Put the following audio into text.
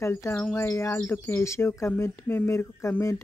करता हूँ यार। तो कैसे हो कमेंट में मेरे को कमेंट।